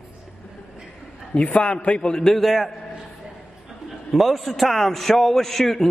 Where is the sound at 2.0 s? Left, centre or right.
Centre.